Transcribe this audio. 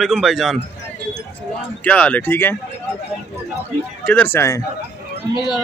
भाईजान, क्या हाल है? ठीक है। किधर से आए हैं?